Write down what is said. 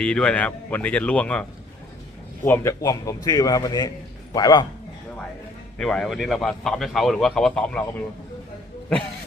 ดีด้วยนะครับ วันนี้จะล่วงก็ อ้วมจะอ้วมผมชื่อไหมครับวันนี้ไหวเปล่า ไม่ไหว ไม่ไหววันนี้เรามาซ้อมให้เขาหรือว่าเขาว่าซ้อมเราก็ไม่รู้